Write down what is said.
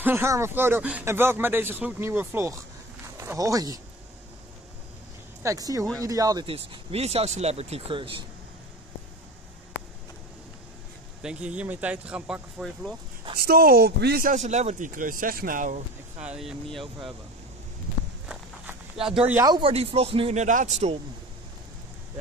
Arme Frodo en welkom bij deze gloednieuwe vlog. Hoi. Kijk, zie je hoe ideaal dit is? Wie is jouw celebrity crush? Denk je hiermee tijd te gaan pakken voor je vlog? Stop! Wie is jouw celebrity crush? Zeg nou. Ik ga het hier niet over hebben. Ja, door jou wordt die vlog nu inderdaad stom.